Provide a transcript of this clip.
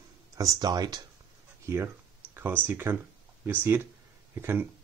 has died here, because you see it, you can